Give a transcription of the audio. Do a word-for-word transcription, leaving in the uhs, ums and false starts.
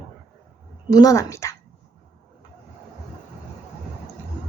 무난합니다.